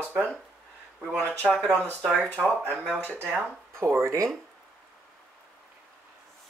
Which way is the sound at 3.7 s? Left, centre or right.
Right.